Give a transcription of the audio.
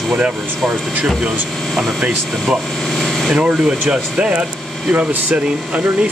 Whatever, as far as the trim goes on the face of the book. In order to adjust that, you have a setting underneath.